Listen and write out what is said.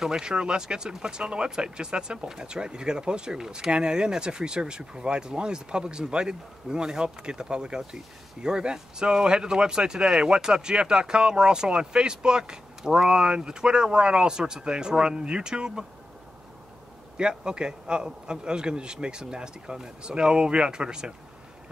We'll make sure Les gets it and puts it on the website. Just that simple. That's right. If you've got a poster, we'll scan that in. That's a free service we provide. As long as the public is invited, we want to help get the public out to your event. So head to the website today, whatsupgf.com. We're also on Facebook. We're on the Twitter. We're on all sorts of things. We're on YouTube. Yeah, okay. I was going to just make some nasty comment. Okay. No, we'll be on Twitter soon.